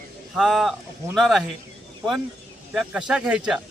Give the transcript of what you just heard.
हा होणार आहे, पण त्या कशा घ्यायच्या?